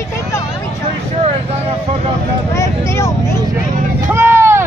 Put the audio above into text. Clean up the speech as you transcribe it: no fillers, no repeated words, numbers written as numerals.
Take the army Pretty sure it's not gonna fuck up nothing. But if they don't make it. Come on!